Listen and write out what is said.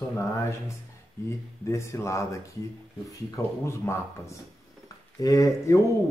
Personagens e desse lado aqui fica os mapas. Eu